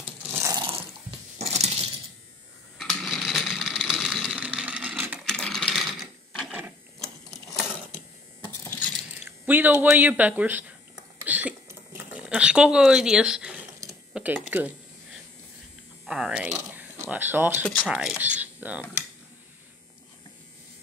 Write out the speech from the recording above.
We know where you're backwards. See, score ideas. Okay, good. Alright, let's all surprise them.